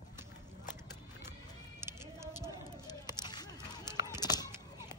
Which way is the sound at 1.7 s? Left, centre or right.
Centre.